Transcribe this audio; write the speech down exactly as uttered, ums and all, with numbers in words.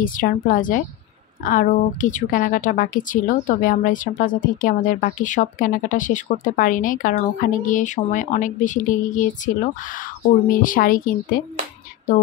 Eastern প্লাজায়। আরও কিছু কেনাকাটা বাকি ছিল, তবে আমরা ইস্টার্ন প্লাজা থেকে আমাদের বাকি সব কেনাকাটা শেষ করতে পারি নাই, কারণ ওখানে গিয়ে সময় অনেক বেশি লেগে গিয়েছিল উর্মির শাড়ি কিনতে। তো।